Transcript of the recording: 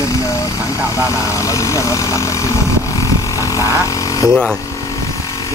Sáng tạo ra là nó đúng là nó phải nằm ở trên một tảng đá. Đúng rồi.